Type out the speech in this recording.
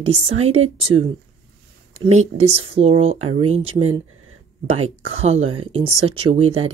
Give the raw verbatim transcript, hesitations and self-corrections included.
Decided to make this floral arrangement by color in such a way that